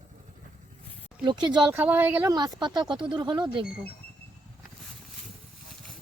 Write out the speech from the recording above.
লক্ষ্মীর জল খাওয়া হয়ে গেল, মাছ পাতা কত দূর হলো দেখবো।